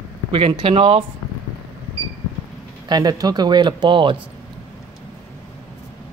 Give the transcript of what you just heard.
We can turn off and take away the board.